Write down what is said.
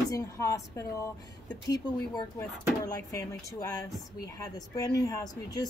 Hospital. The people we worked with were like family to us. We had this brand new house. We just